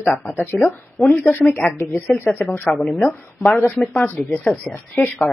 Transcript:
তাপমাত্রা ছিল 19.1 degree Celsius এবং সর্বনিম্ন 12.5 ডিগ্রি সেলসিয়াস। শেষ করার।